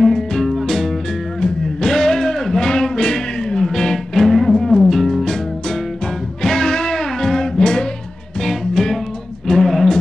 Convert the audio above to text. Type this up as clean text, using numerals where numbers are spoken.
Yes, I really do. I'm crying for my love cry.